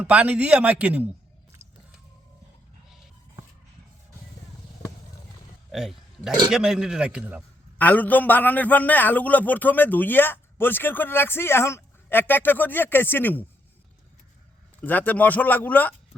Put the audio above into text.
পানি দিয়ে মাখিয়ে নিমু। এই ডাইকে ম্যারিনেটে রাখিয়ে দিলাম। আলুর দম বানানোর পর আলুগুলো প্রথমে ধুইয়া পরিষ্কার করে রাখছি। এখন একটা একটা করে দিয়ে কেচে নিমু, যাতে মশলাগুলো।